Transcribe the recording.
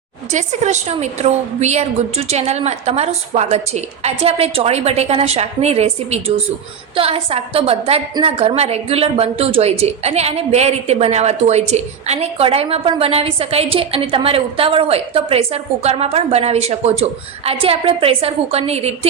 જય શ્રી કૃષ્ણ મિત્રો, વીઆર ગુજ્જુ ચેનલમાં તમારું સ્વાગત છે. આજે આપણે ચોળી બટેકાના શાકની રેસીપી જોશું. તો આ શાક તો બધા જના ઘરમાં રેગ્યુલર બનતું જ હોય છે અને આને બે રીતે બનાવાતું હોય છે. આને કઢાઈમાં પણ બનાવી શકાય છે અને તમારે ઉતાવળ હોય તો પ્રેશર કુકરમાં પણ બનાવી શકો છો. આજે આપણે પ્રેશર કુકરની રીતથી.